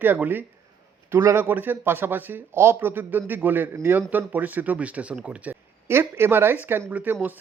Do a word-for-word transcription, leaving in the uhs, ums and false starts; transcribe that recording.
প্রক্রিয়াগুলি তুলনা করেছেন, পাশাপাশি অপ্রতিদ্বন্দ্বী গোলের নিয়ন্ত্রণ পরিস্থিতিও বিশ্লেষণ করেছেন। F MRI স্ক্যানগুলিতে।